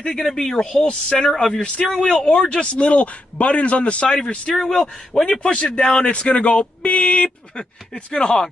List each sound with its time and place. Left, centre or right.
0.0 s a man's voice: centre
1.5 s speech: left
2.6 s a man's voice: left
4.6 s a man's voice: centre
5.4 s speech: left
5.8 s speech: left
6.0 s speech: left
6.8 s a sound: left
7.2 s speech: left